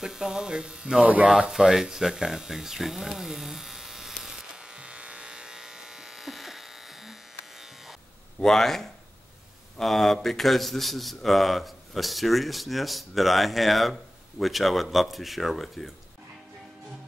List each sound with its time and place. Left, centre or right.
0.0 s speech: centre
1.0 s speech: right
1.5 s speech: centre
4.2 s electric shaver: centre
8.4 s a man's voice: centre